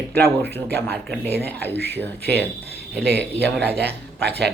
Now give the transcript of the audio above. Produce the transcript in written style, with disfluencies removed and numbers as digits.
એટલા વર્ષનું કે આ માર્કંડેયને આયુષ્ય છે. એટલે યમરાજા પાછા.